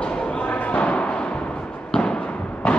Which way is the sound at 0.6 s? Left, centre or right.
Left.